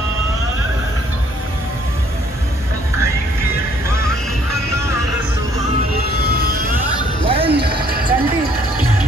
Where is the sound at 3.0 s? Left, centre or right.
Centre.